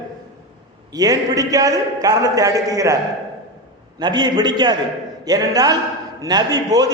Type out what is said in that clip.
ஏன் பிடிக்காது? காரணத்தை அடுக்குகிறார். நபியை பிடிக்காது. ஏனென்றால் நபி போதி